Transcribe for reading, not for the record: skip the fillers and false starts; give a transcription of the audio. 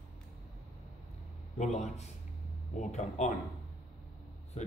Your lights will come on. So